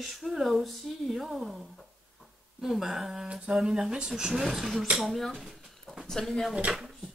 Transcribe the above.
Les cheveux là aussi, oh. Bon bah ça va m'énerver ce cheveu si je le sens bien. Ça m'énerve en plus.